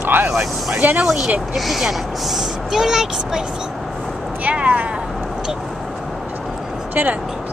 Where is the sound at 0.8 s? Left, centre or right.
Right.